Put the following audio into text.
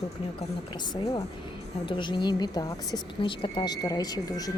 Сукню, яка вона красива, в довжині мідаксі. Спідничка теж, до речі, в довжині.